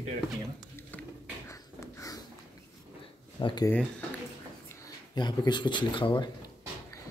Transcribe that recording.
रखी है ना। ओके, यहाँ पे कुछ कुछ लिखा हुआ है।